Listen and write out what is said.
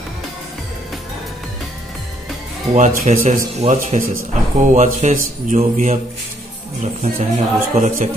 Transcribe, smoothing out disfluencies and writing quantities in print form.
Watch faces आपको watch face जो भी आप रखना चाहेंगे आप उसको रख सकते हैं।